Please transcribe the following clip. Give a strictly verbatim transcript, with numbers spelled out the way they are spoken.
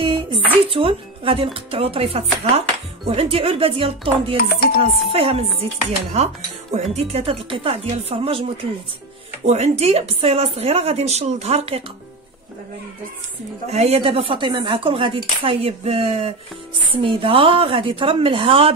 الزيتون غادي نقطعو طريفات صغار، وعندي علبة ديال الطون ديال الزيت غنصفيها من الزيت ديالها، وعندي ثلاثة القطع ديال الفرماج مثلث، وعندي بصيله صغيرة غادي نشلطها رقيقه. دابا درت السميده. هيا دابا فاطمة معكم غادي تصايب السميده، غادي ترملها.